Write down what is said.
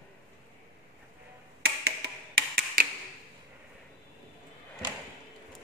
(no speech)